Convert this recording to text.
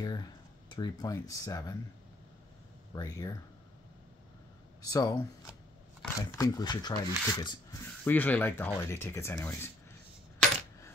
Here, 3.7 right here. So I think we should try these tickets. We usually like the holiday tickets anyways.